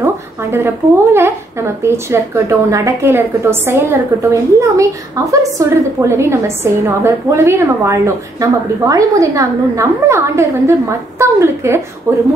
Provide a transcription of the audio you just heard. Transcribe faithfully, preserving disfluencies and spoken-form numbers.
ஆண்டவரை போல நம்ம பேச்சுல இருக்கட்டும், நடக்கையில இருக்கட்டும், செயல்ல இருக்கட்டும், எல்லாமே அவர் சொல்றது போலவே நம்ம செய்யணும். அவர் போலவே நம்ம வாழணும். நம்ம அப்படி வாழும்போது என்ன ஆகணும், நம்மள ஆண்டவர் வந்து மத்தவங்களுக்கு ஒரு